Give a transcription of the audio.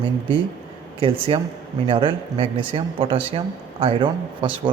B, calcium, mineral, magnesium, potassium, iron, phosphorus.